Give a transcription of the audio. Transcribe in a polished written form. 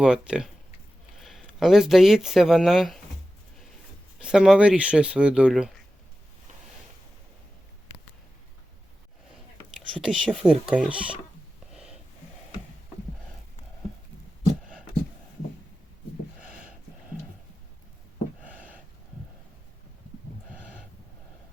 Але, здається, вона сама вирішує свою долю. Що ти ще фиркаєш?